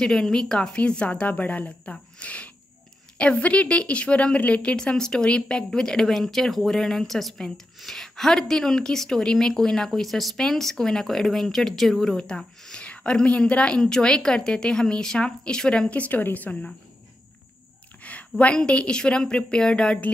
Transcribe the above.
Incident भी काफ़ी ज़्यादा बड़ा लगता। Every day Ishwaram related some story packed with adventure, horror and suspense. हर दिन उनकी स्टोरी में कोई ना कोई सस्पेंस, कोई ना कोई एडवेंचर ज़रूर होता और महेंद्रा इंजॉय करते थे हमेशा ईश्वरम की स्टोरी सुनना। One day Ishwaram prepared a